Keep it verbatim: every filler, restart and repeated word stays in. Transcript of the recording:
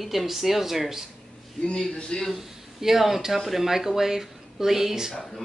Need them scissors. You need the scissors? Yeah, on top of the microwave, please.